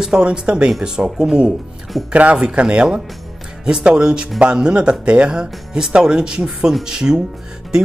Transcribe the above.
Restaurantes também, pessoal, como o Cravo e Canela, restaurante Banana da Terra, restaurante infantil, tem.